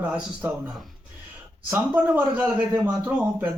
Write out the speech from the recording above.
ఆశిస్తూ ఉన్నారు. సంపన్న వర్గాలకైతే మాత్రం పెద్ద